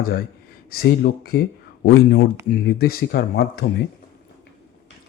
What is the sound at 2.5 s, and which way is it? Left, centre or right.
Speech, left.